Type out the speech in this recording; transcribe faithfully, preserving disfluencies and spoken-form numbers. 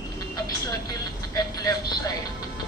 Obstacle at left side.